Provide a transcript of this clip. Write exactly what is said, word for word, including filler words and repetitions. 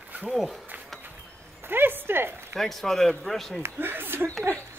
Cool. Tasty. Thanks for the brushing. It's okay.